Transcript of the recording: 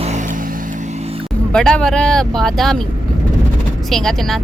ಬಡವರ ಬಾದಾಮಿ ಶೇಂಗಾ ತಿನ್ನ.